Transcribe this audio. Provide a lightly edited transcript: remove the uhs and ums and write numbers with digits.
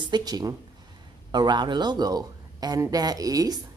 Stitching around the logo, and there is